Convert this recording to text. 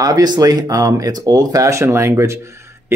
Obviously, it's old-fashioned language.